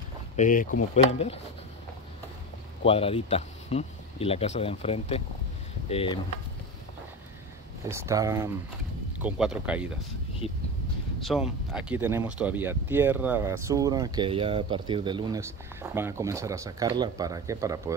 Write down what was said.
Como pueden ver, cuadradita, ¿m? Y la casa de enfrente está con 4 caídas. Aquí tenemos todavía tierra, basura, que ya a partir de lunes van a comenzar a sacarla. ¿Para qué? Para poder